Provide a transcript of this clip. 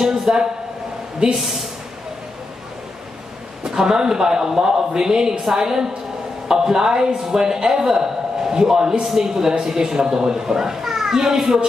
That this command by Allah of remaining silent applies whenever you are listening to the recitation of the Holy Quran. Even if your